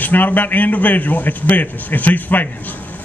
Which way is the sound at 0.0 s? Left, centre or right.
Left.